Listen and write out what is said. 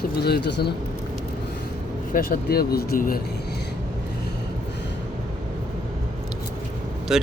তো বোঝা যাইতেছে না, প্রেশার দিয়ে বুঝতে হবে আর কি। তো।